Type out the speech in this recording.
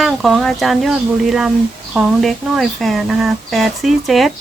ของอาจารย์ยอดบุรีรัมย์ของเด็กน้อยแฝดนะคะ847